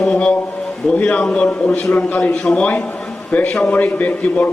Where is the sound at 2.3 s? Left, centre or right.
Centre.